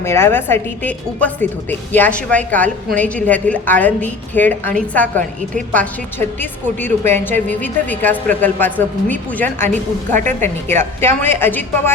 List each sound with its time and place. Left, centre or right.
0.0 s a woman's voice: centre
9.6 s a woman's voice: right
11.0 s a woman's voice: centre